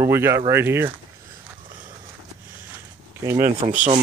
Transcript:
We got right here. Came in from some